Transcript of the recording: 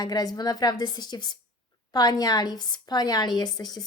Nagrać, bo naprawdę jesteście wspaniali, wspaniali jesteście.